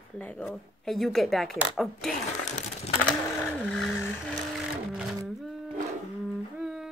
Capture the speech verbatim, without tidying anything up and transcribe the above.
Lego. Hey, you get back here. Oh, damn.